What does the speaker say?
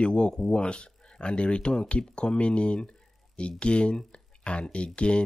Work once and the return keep coming in again and again.